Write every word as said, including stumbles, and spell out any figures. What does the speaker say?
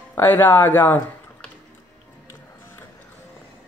Vai raga.